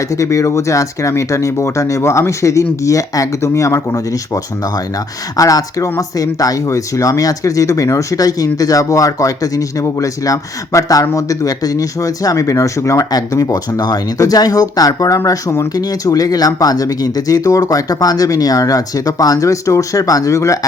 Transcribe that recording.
থেকে বেরোবো যে আজকের আমি এটা নেবো ওটা নেবো, আমি সেদিন গিয়ে একদমই আমার কোনো জিনিস পছন্দ হয় না। আর আজকেরও আমার সেম তাই হয়েছিল। আমি আজকের যেহেতু বেনারসিটাই কিনতে যাব আর কয়েকটা জিনিস নেবো বলেছিলাম, বাট তার মধ্যে দু একটা জিনিস হয়েছে, আমি বেনারসিগুলো আমার একদমই পছন্দ হয়নি। তো যাই হোক, তারপর আমরা সুমনকে নিয়ে চলে গেলাম পাঞ্জাবি কিনতে, যেহেতু ওর কয়েকটা পাঞ্জাবি নেওয়ার আছে। তো পাঞ্জাবি স্টোরসের পাঞ্জাবিগুলো